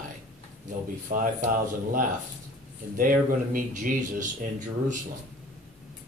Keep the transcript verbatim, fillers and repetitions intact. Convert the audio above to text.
There'll be five thousand left, and they are gonna meet Jesus in Jerusalem.